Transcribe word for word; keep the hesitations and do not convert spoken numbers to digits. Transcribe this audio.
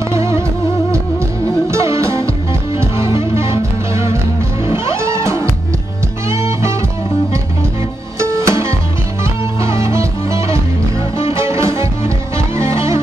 (no speech)